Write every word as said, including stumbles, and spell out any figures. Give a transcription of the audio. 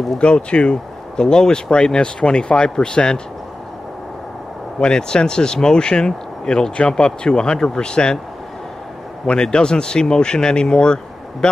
We'll go to the lowest brightness, twenty-five percent. When it senses motion, it'll jump up to a hundred percent. When it doesn't see motion anymore,